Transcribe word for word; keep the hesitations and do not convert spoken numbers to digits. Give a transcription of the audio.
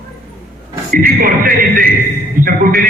Iti korse nite, isa.